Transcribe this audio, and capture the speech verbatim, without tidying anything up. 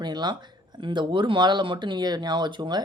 பண்ணிடலாம். இந்த ஒரு மாடலை மட்டும் நீங்கள் ஞாபகம் வச்சுக்கோங்க.